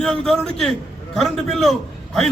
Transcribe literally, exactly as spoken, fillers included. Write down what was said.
వినియోగదారుడికి current bill ఐదు.